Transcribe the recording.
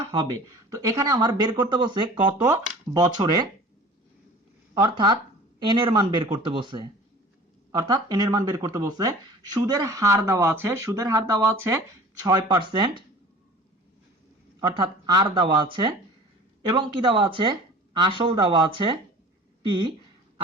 হবে। তো এখানে আমার বের করতে বলছে কত বছরে, অর্থাৎ এন এর মান বের করতে বলছে, অর্থাৎ এন এর মান বের করতে বলছে। সুদের হার দেওয়া আছে, সুদের হার দেওয়া আছে 6%, অর্থাৎ আর দেওয়া আছে, এবং কি দেওয়া আছে? আসল দেওয়া আছে পি।